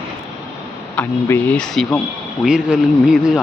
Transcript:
அன்பே சிவம். உயிர்களின் மீது.